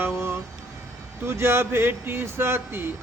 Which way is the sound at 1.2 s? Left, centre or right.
Right.